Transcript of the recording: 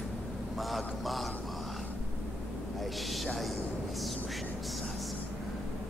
Magmarwa. Aishayu Misushnu Sasa.